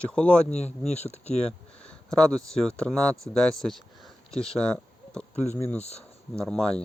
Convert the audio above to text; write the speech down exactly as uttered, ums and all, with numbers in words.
Чи холодні дні ще такі градусів тринадцять десять, такі ще плюс-мінус нормальні.